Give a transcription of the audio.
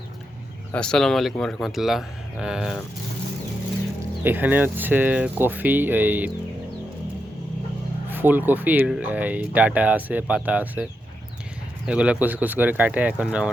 আসসালামু আলাইকুম রহমতুল্লাহ। এখানে হচ্ছে কফি, এই ফুলকপির এই ডাটা আছে, পাতা আছে, এগুলো কুচি কুচি করে কাটে এখন আমার।